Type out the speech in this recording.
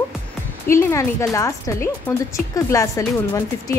ಇಲ್ಲಿ ನಾನೀಗ ಲಾಸ್ಟಲ್ಲಿ ಒಂದು ಚಿಕ್ಕ ಗ್ಲಾಸಲ್ಲಿ ಒಂದು 150.